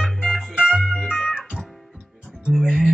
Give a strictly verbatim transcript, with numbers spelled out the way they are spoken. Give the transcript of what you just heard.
(no speech)